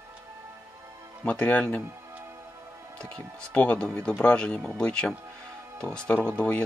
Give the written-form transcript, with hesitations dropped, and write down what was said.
Матеріальним таким спогадом, відображенням, обличчям того старого довоєнного.